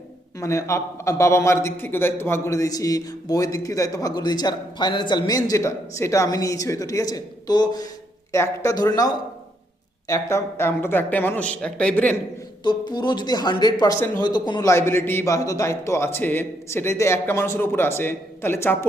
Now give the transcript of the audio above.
মানে বাবা মার দিক থেকেও দায়িত্ব ভাগ করে দিয়েছি, বউয়ের দিক থেকে দায়িত্ব ভাগ করে দিয়েছি, আর ফাইন্যান্সিয়াল মেন যেটা সেটা আমি নিয়েছি হয়তো, ঠিক আছে। তো একটা ধরে নাও, একটা আমরা তো একটাই মানুষ, একটাই ব্রেন, তো পুরো যদি 100% হয়তো কোনো লাইবিলিটি বা হয়তো দায়িত্ব আছে, সেটা যদি একটা মানুষের উপরে আসে তাহলে চাপ।